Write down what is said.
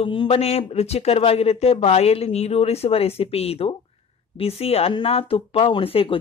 ತುಂಬಾನೇ ರುಚಿಕರವಾಗಿರುತ್ತೆ, ಬಾಯಲ್ಲಿ ನೀರೂರಿಸುವ ರೆಸಿಪಿ ಇದು. ಬಿಸಿ ಅನ್ನ, ತುಪ್ಪ, ಹುಣಸೆ ಗೊಜ್ಜು.